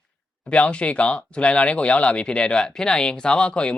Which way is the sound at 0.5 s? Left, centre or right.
Left.